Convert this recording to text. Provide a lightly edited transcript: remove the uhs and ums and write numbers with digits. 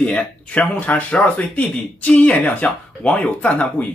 点，全红婵12岁弟弟惊艳亮相，网友赞叹不已。